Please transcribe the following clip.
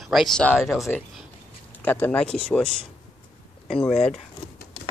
Right side of it, got the Nike swoosh in red.